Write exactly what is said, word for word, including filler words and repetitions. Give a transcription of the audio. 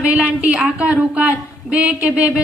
वेलांटी, आकार, उकार, बे एके बे, बे.